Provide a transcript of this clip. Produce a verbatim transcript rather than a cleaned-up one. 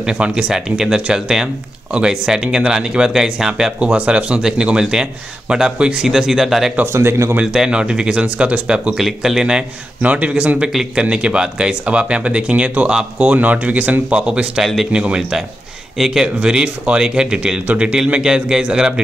अपने फ़ोन की सेटिंग के अंदर चलते हैं और गाइस सेटिंग के अंदर आने के बाद गाइस यहाँ पे आपको बहुत सारे ऑप्शन देखने को मिलते हैं, बट आपको एक सीधा सीधा डायरेक्ट ऑप्शन देखने को मिलता है नोटिफिकेशंस का, तो इस पर आपको क्लिक कर लेना है। नोटिफिकेशन पे क्लिक करने के बाद गाइस अब आप यहाँ पे देखेंगे तो आपको notification popup style देखने को मिलता है। एक है ब्रीफ और एक है डिटेल। तो डिटेल में क्या है गाइस, अगर आप